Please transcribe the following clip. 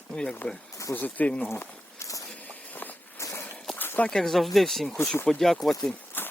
Ну, якби позитивного. Так, як завжди, всім хочу подякувати.